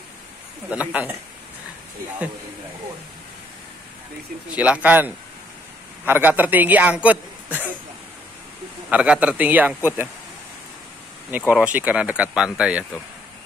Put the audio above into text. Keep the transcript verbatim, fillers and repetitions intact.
Tenang. Silahkan. Harga tertinggi angkut. Harga tertinggi angkut ya. Ini korosi karena dekat pantai ya tuh.